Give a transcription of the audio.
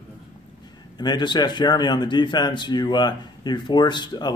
And may I just ask Jeremy on the defense, you forced a